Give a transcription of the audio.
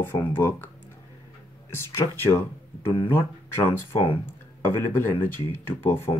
Perform work. Structure do not transform available energy to perform.